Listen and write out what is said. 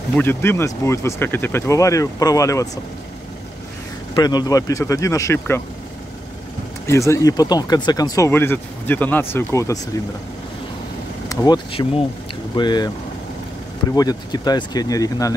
Будет дымность, будет выскакивать опять в аварию, проваливаться. P0251 ошибка. И потом в конце концов вылезет в детонацию какого-то цилиндра. Вот к чему как бы приводят китайские неоригинальные.